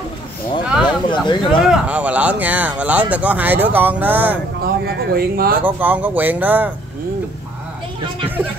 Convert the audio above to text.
Đó, bà lớn mới lên tiếng rồi đó. À, bà lớn nha, bà lớn thì có hai đứa con đó. Con có quyền mà. Có con có quyền đó. Ừ. Đi 2 năm bây giờ.